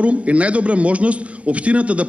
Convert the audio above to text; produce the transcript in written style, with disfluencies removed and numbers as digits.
Е најдобра можност општината да